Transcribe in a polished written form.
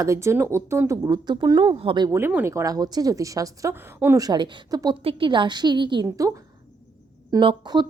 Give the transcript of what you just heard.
তাদের জন্য অত্যন্ত গুরুত্বপূর্ণ হবে বলে মনে করা হচ্ছে জ্যোতিষশাস্ত্র অনুসারে। তো প্রত্যেকটি রাশিরই কিন্তু নক্ষত্র।